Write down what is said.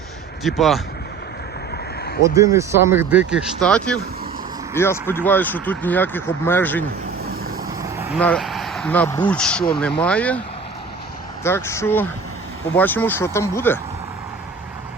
Типа один із самих диких штатів. І я сподіваюся, що тут ніяких обмежень на будь-що немає. Так що побачимо, що там буде.